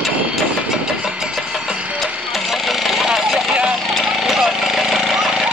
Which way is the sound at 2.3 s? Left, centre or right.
Centre.